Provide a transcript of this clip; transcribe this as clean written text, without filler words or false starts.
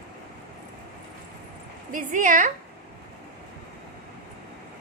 బిజీయా?